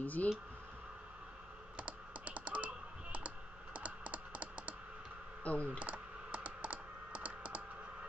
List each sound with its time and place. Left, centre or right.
0.0 s speech: left
1.8 s computer keyboard: right
5.4 s speech: left
5.7 s computer keyboard: right